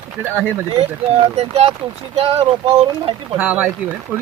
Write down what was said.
इकडे आहे म्हणजे एक पद्धत. त्यांच्या तुळशीच्या रोपावरून माहिती पडते. हा, माहिती आहे.